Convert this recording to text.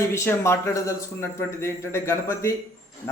ఈ విషయం మాట్లాడదలుచుకున్నటువంటిది ఏంటంటే గణపతి.